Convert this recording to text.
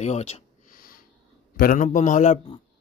Pero no podemos hablar.